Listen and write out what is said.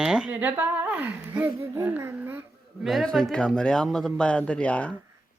Merhaba. Ne dedin anne? Merhaba Ben seni de. kameraya almadım bayağıdır ya.